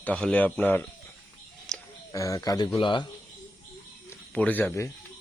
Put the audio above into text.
তাহলে আপনার কাঁদিগুলা পড়ে যাবে।